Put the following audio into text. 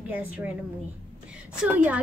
Guessed randomly. So yeah.